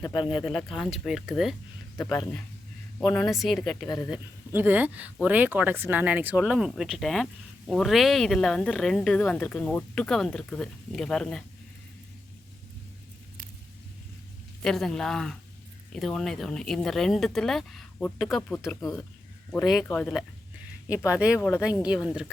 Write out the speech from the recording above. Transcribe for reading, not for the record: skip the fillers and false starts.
இந்த பாருங்கள், இதெல்லாம் காஞ்சி போயிருக்குது. இதை பாருங்கள், ஒன்று ஒன்று சீடு கட்டி வருது. இது ஒரே கோடெக்ஸ், நான் அன்றைக்கி சொல்ல விட்டுட்டேன். ஒரே இதில் வந்து ரெண்டு இது வந்திருக்குங்க, ஒட்டுக்க வந்திருக்குது. இங்கே பாருங்கள், தெரியுதுங்களா? இது ஒன்று, இது ஒன்று, இந்த ரெண்டுத்தில் ஒட்டுக்க பூத்துருக்குது ஒரே இதில். இப்போ அதே போல் தான் இங்கேயும் வந்திருக்கு.